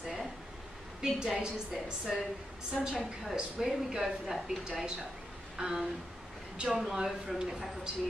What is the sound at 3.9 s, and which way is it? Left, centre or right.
Speech, centre.